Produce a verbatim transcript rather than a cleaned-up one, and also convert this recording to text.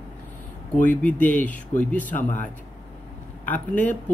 कोई भी देश, कोई भी समाज अपने।